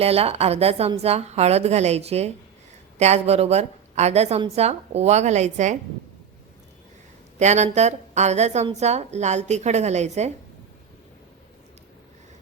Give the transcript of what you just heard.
आपल्याला अर्धा चमचा हळद घालायची आहे, त्याचबरोबर अर्धा चमचा ओवा घालायचा आहे, त्यानंतर अर्धा चमचा लाल तिखट घालायचं आहे.